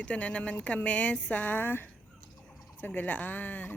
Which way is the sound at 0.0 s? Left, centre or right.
Centre.